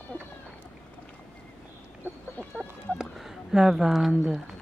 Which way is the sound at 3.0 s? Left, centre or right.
Centre.